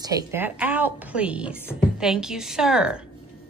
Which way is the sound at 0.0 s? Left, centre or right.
Centre.